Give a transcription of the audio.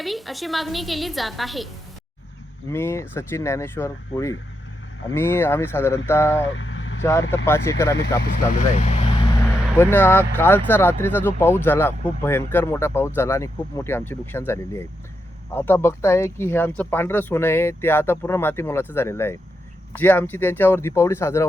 अशी मागणी केली जात आहे. मी सचिन ज्ञानेश्वर कोळी. आम्ही साधारणतः 4 ते 5 एकर आम्ही कापूस लावलेला आहे. पण कालचा रात्रीचा जो पाऊस झाला, खूप भयंकर मोठा पाऊस झाला आणि खूप मोठी आमची नुकसान झालेली आहे. आता बघताय की हे आमचं पांढरं सोनं आहे, ते आता पूर्ण माती मोलाचं झालेलं आहे. जे आमची त्यांच्यावर दीपावली साजरा.